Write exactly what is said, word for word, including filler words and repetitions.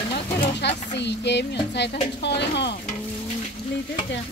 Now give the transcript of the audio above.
Nó cái đồ sát xì chém nhận sai tan cho đấy hả? Đi thế.